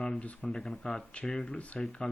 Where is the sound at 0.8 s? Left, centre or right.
Left.